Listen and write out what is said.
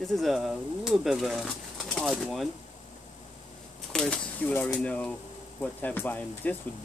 This is a little bit of an odd one. Of course, you would already know what type of item this would be.